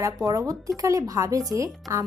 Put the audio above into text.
পরবর্তীকালে ভাবে যে।